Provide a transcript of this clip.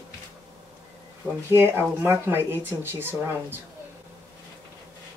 From here, I will mark my 8 inches round.